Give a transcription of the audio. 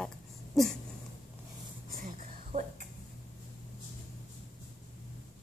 Quick.